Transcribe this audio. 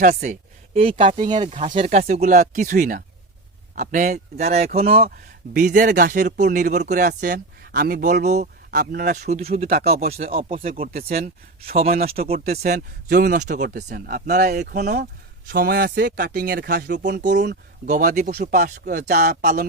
আছে, এই কাটিংয়ের ঘাসের কাছে ওগুলা কিছুই না। আপনি যারা এখনও বীজের ঘাসের উপর নির্ভর করে আছেন, আমি বলবো আপনারা শুধু শুধু টাকা অপচয় অপচয় করতেছেন, সময় নষ্ট করতেছেন, জমি নষ্ট করতেছেন। আপনারা এখনও সময় আছে, কাটিংয়ের ঘাস রোপণ করুন, গবাদি পশু চা পালন।